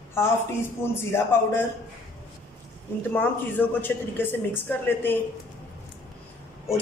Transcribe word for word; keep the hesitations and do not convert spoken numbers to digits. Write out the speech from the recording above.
Half tea spoon ज़ीरा powder. इन तमाम चीज़ों को अच्छे तरीके से मिक्स कर लेते हैं। और।